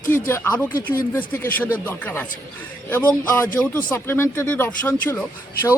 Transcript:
কি যে আরও কিছু ইনভেস্টিগেশনের দরকার আছে এবং যেহেতু সাপ্লিমেন্টারির অপশান ছিল, সেহেতু।